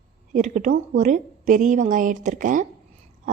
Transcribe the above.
இருக்கட்டும். ஒரு பெரிய வெங்காயம் எடுத்திருக்கேன்.